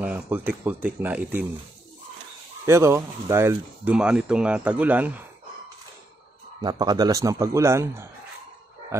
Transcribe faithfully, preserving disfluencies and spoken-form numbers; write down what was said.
Pultik-pultik na itim. Pero dahil dumaan itong uh, tagulan, napakadalas ng pag-ulan,